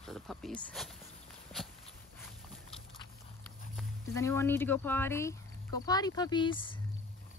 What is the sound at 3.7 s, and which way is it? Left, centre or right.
A child's voice, centre.